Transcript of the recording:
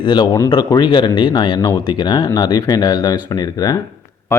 இதில் 1.5 குழிக்கரண்டி நான் எண்ணெய் ஊற்றிக்கிறேன். நான் ரீஃபைண்ட் ஆயில் தான் யூஸ் பண்ணியிருக்கிறேன்.